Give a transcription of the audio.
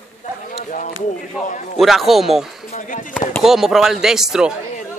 Ora Como. Como prova il destro.